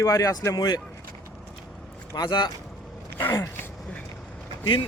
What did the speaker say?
वारी असल्यामुळे माझा तीन.